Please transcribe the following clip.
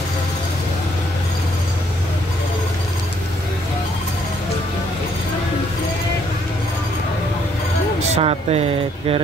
Sate.